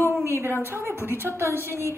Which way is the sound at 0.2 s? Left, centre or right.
Right.